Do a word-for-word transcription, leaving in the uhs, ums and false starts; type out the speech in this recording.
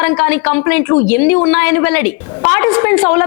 కాని కంప్లైంట్లు ఎనిమిది ఉన్నాయని వెల్లడి. పార్టిసిపెంట్ సౌలభ్యం.